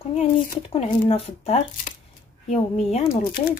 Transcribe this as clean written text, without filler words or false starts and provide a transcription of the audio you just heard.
يعني كتكون عندنا في الدار يوميا. والبيض.